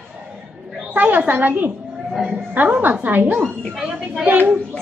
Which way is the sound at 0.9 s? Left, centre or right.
Right.